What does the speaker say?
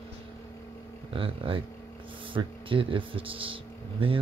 I forget if it's male.